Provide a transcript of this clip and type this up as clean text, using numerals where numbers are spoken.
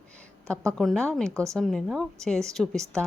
తప్పకుండా మీకోసం నేను చేసి చూపిస్తాను.